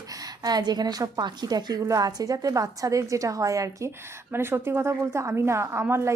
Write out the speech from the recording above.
যেখানে সব পাখি টাখিগুলো আছে, যাতে বাচ্চাদের যেটা হয় আর কি। মানে সত্যি কথা বলতে আমি না আমার।